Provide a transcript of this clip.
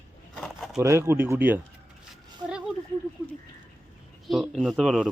കുറേ കുടി കുടിയാ. കുറെ കുടി കുടി കുടി. അപ്പോൾ ഇന്നത്തെ വിളവെടുപ്പ്.